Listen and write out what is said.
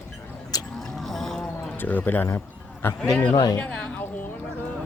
เจอไปแล้วนะครับ อ่ะเล็กน้อย